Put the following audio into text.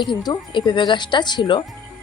কিন্তু এই পেঁপে গাছটা ছিল।